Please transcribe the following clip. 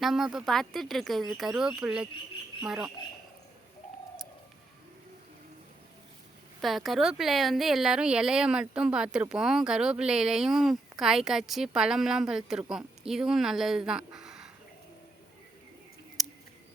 நம்ம இப்போ பார்த்துட்ருக்கிறது கருவேப்பிலை மரம். இப்போ கருவேப்பிலையை வந்து எல்லோரும் இலைய மட்டும் பார்த்துருப்போம். கருவேப்பிலையிலையும் காய் காய்ச்சி பழம்லாம் பழுத்திருக்கும். இதுவும் நல்லது தான்.